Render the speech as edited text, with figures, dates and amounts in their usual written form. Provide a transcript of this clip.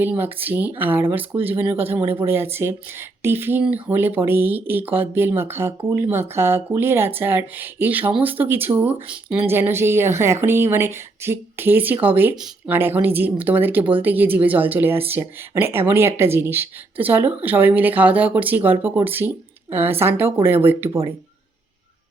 Bell মাখছি আর আমার school জীবনের কথা মনে পড়ে যাচ্ছে। টিফিন হলে পরেই এই কদবেল মাখা, কুল মাখা, কুলের আচার, এই সমস্ত কিছু যেন সেই এখনই মানে ঠিক খেয়েছি কবে, আর এখনই তোমাদেরকে বলতে গিয়ে জিভে জল চলে আসছে, মানে এমনই একটা জিনিস। তো চলো সবাই মিলে খাওয়া দাওয়া করছি, গল্প করছি, স্নানটাও করে নেবো একটু পরে।